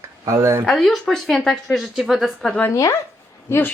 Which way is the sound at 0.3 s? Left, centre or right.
Right.